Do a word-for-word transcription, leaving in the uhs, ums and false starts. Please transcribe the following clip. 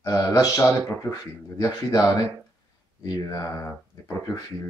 eh, lasciare il proprio figlio, di affidare il, il proprio figlio.